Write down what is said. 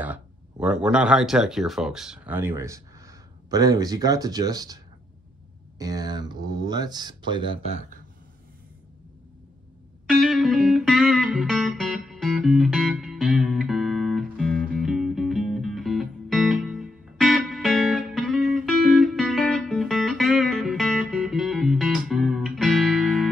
We're not high tech here, folks. Anyways, but anyways, you got the gist, and let's play that back.